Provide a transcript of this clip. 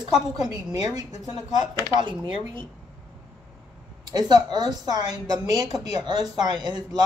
Couple can be married. The Ten of Cups, they're probably married. It's an earth sign. The man could be an earth sign, and his love.